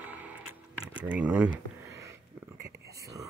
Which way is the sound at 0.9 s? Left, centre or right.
Centre.